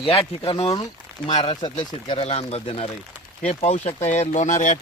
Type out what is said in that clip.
या ठिकाणावरून महाराष्ट्रातल्या शेतकऱ्याला अंदाज देणार आहे. हे पाहू शकता, हे लोणार या.